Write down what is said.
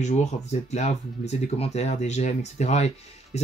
Jour, vous êtes là, vous laissez des commentaires, des j'aime, etc. Et ça